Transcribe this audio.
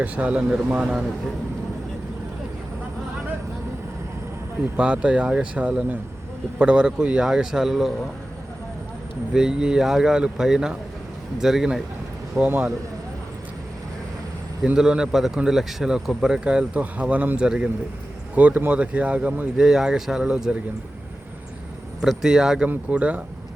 యాగశాల నిర్మాణానికి ఈ పాత యాగశాలని ఇప్పటి వరకు ఈ యాగశాలలో 1000 యాగాలు పైన జరిగినాయి హోమాలు. ఇందులోనే 11 లక్షల కొబ్బరికాయలతో హవనం జరిగింది. కోటి మోదక యాగము ఇదే యాగశాలలో జరిగింది. ప్రతి యాగం కూడా.